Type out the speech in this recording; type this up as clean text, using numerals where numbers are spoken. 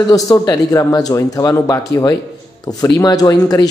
દોસ્તો, ટેલિગ્રામમાં જોઈન થવાનું બાકી હોય તો ફ્રીમાં જોઈન કરી.